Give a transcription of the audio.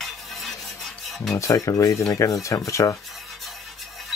I'm going to take a reading again of the temperature.